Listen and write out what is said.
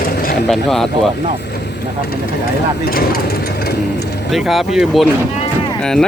แบนๆเข้าหาตัว ออกนอกนะครับ มันจะขยายรากได้ดีมาก สวัสดีครับพี่วิบูลย์